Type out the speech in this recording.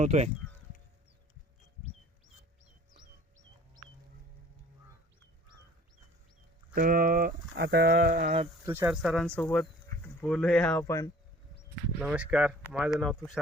होतोय. तर आता तुषार सरांसोबत बोलूया आपण. नमस्कार, माझं नाव तुषार.